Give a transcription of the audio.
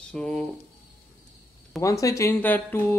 So once I change that to